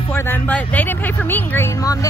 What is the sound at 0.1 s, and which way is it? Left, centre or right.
Speech, centre.